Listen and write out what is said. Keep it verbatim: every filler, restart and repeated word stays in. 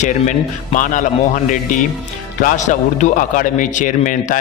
Chairman Manala Mohan Reddy, రాష్ట్ర Urdu academy chairman.